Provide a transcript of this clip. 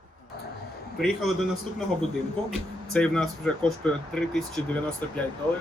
Приїхали до наступного будинку. Цей в нас вже коштує 3095 доларів.